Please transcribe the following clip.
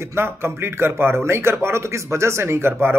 कितना कंप्लीट कर पा रहे हो, नहीं कर पा रहे हो तो किस वजह से नहीं कर पा रहे हो।